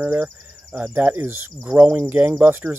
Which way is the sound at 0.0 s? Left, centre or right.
Right.